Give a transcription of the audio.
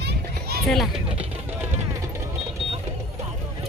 चला.